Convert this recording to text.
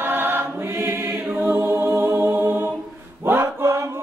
Mwilu.